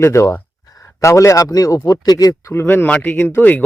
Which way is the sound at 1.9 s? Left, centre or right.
Left.